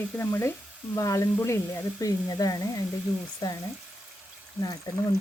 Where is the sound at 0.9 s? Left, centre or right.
Left.